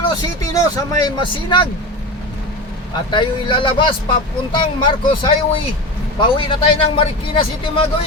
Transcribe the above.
City, no, sa may Masinag. At tayo ilalabas papuntang Marcos Highway. Pauwi na tayo ng Marikina City, mga gawi.